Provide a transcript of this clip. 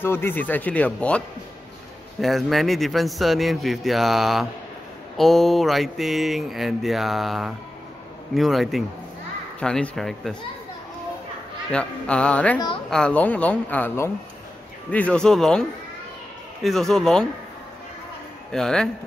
So this is actually a board. There's many different surnames with their old writing and their new writing, Chinese characters. Yeah, there, Long, Long, Long. This is also long. This is also long. Yeah, there.